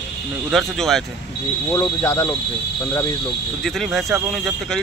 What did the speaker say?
नहीं, उधर से जो आए थे? जी, वो लोग तो ज़्यादा लोग थे, 15-20 लोग थे। तो जितनी भैंसें आप लोगों ने जब्त करी।